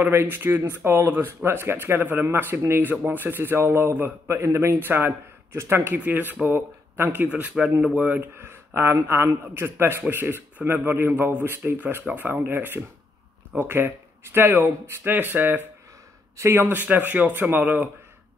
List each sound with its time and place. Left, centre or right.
0.0 s speech: right
4.3 s speech: right
5.9 s speech: right
7.6 s speech: centre
7.9 s speech: right
16.3 s speech: right